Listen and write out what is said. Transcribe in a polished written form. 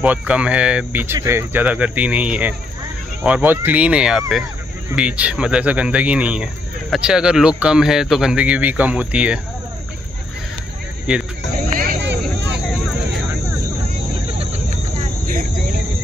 बहुत कम है बीच पे, ज़्यादा गर्दी नहीं है और बहुत क्लीन है यहाँ पे बीच, मतलब ऐसा गंदगी नहीं है। अच्छा, अगर लोग कम है तो गंदगी भी कम होती है। ये।